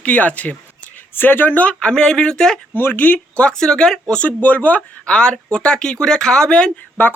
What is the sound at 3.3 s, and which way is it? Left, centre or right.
Speech, centre.